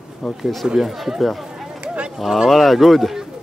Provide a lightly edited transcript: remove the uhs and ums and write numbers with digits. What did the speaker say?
Ok, c'est bien, super. Ah voilà, good.